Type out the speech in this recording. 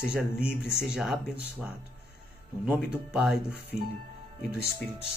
Seja livre, seja abençoado. No nome do Pai, do Filho e do Espírito Santo.